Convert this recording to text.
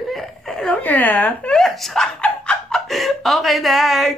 Alam niyo na. Okay, next!